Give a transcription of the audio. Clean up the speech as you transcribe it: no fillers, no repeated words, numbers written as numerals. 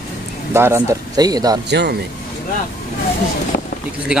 दार अंदर सही है, दार जाम है। ठीक।